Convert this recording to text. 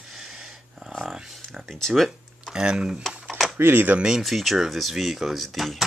Nothing to it. And really the main feature of this vehicle is the